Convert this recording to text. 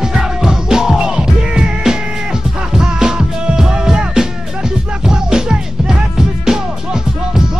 Now we go to war. Yeah! Ha ha! Hold up. Metro Flex representing the Henchman Squad.